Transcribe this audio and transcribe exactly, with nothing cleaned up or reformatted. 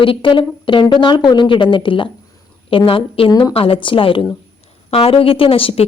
ഒരിക്കലും രണ്ടുനാൾ പോലും കിടന്നിട്ടില്ല. എന്നാൽ എന്നും അലച്ചിലായിരുന്നു. ആരോഗ്യത്തെ നശിപ്പിക്കാൻ.